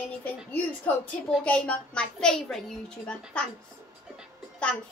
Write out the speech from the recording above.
Anything, use code TippoGamer, my favourite YouTuber. Thanks. Thanks.